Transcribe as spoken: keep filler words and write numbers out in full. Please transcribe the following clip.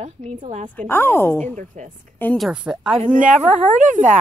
Means Alaskan. Oh. Indrefisk. Indrefisk. I've never heard of that.